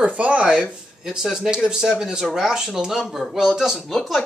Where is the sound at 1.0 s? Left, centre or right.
Centre.